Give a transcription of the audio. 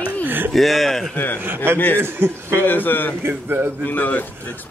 Yeah. Yeah. You just, you know,